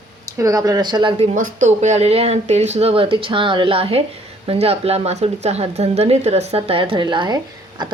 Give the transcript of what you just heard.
हे बघा, आपल्या रश्श्याला अगदी मस्त उकळी आलेली आहे आणि तेलसुद्धा वरती छान आलेलं आहे. म्हणजे आपला मासोडीचा हा झणझणीत रस्सा तयार झालेला आहे. आता.